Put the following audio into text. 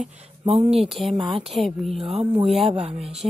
မုန့်ညစ်ထဲမှာထည့်ပြီးတော့မွှေရပါမယ်ရှင်။